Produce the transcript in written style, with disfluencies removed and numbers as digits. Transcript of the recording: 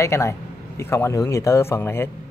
Cái này chứ không ảnh hưởng gì tới phần này hết.